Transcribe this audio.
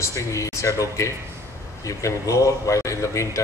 Thing. He said, okay, you can go. While in the meantime,